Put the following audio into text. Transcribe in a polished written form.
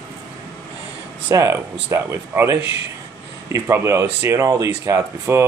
So, we'll start with Oddish. You've probably already seen all these cards before.